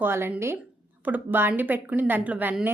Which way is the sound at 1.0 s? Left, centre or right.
Right.